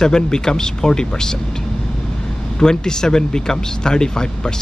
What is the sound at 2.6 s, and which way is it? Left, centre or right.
Speech, centre.